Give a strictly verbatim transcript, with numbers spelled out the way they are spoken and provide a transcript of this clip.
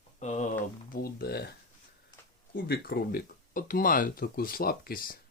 Е, буде кубік Рубік. От маю таку слабкість.